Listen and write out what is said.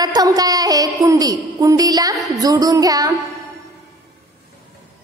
प्रथम काय आहे? कुंडी. कुंडीला जोडून घ्या.